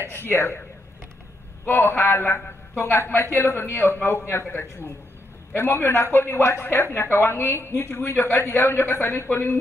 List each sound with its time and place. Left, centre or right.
0.1 s a woman's voice: left
1.7 s a woman's voice: left